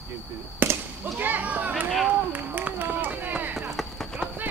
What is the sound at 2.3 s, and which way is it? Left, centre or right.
Run, right.